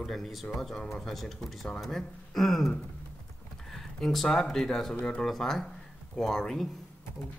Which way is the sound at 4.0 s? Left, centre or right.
Centre.